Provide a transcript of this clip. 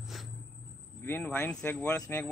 Green vine snake ball.